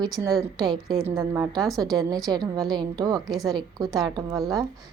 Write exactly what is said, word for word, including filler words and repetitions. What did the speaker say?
ఇచ్చినట్టు అయిపోయిందనమాట. So journey చేయడం వల్ల ఏంటో ఒకేసారి ఎక్కువ తాగటం వల్ల.